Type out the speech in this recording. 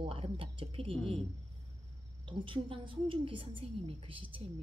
아름답죠, 필이. 동춘당 송중기 선생님의 글씨체입니다.